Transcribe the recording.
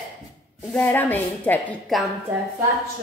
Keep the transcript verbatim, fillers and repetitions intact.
Veramente piccante. Faccio.